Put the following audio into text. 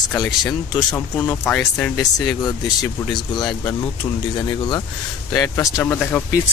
Collection. তো সম্পূর্ণ পাকিস্তানি ড্রেসের এগুলো দেশি বুটিক্সগুলো একবার নতুন ডিজাইন এগুলো। তো এট ফার্স্ট আমরা দেখাবো পিচ।